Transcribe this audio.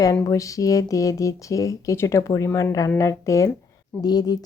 Pan বসিয়ে দিয়ে দিচ্ছি কিছুটা পরিমাণ রান্নার তেল। দিয়ে দিচ্ছি।